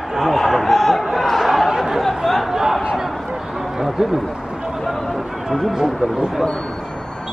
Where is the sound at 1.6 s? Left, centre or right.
Centre.